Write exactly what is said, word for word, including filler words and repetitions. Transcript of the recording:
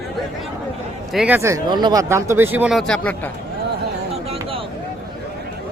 ঠিক আছে, ধন্যবাদ। দাম তো বেশি মনে হচ্ছে আপনারটা।